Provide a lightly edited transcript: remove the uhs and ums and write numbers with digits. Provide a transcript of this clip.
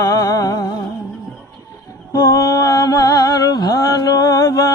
ও আমার ভালোবাসা।